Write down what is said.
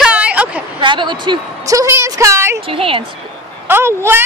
Kai, okay. Grab it with two hands, Kai. Two hands. Oh, wow.